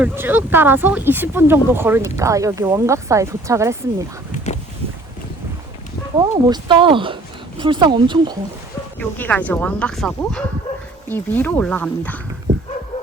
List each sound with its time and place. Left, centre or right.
0.0 s speech: centre
4.5 s boat: left
6.5 s speech: centre
9.0 s speech: centre